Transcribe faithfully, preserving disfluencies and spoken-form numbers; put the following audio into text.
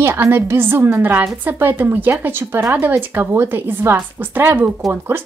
Мне она безумно нравится, поэтому я хочу порадовать кого-то из вас. Устраиваю конкурс.